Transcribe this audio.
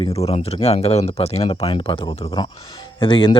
ஒரு அமைச்சிருக்கு. அங்கே தான் வந்து பார்த்திங்கன்னா இந்த பாயிண்ட் பார்த்து கொடுத்துருக்குறோம். இது எந்த